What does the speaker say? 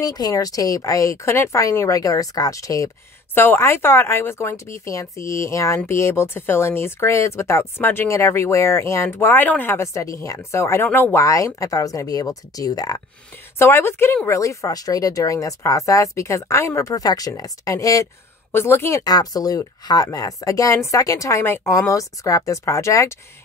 Any painter's tape. I couldn't find any regular Scotch tape. So I thought I was going to be fancy and be able to fill in these grids without smudging it everywhere. And well, I don't have a steady hand, so I don't know why I thought I was going to be able to do that. So I was getting really frustrated during this process because I'm a perfectionist and it was looking an absolute hot mess. Again, second time I almost scrapped this project.